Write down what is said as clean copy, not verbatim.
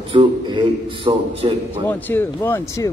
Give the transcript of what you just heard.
2, 8, sound check. 1, 2, 1, 2.